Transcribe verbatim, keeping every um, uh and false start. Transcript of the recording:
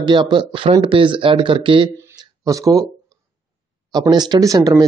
आप front page add करके उसको अपने स्टडी सेंटर में।